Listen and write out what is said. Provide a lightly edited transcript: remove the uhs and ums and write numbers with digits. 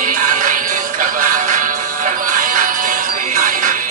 I paint this cover.